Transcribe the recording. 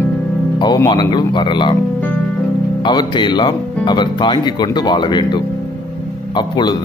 அவமானங்களும் வரலாம். அவற்றையெல்லாம் அவர் தாங்கிக் கொண்டு வாழ வேண்டும். அப்பொழுது.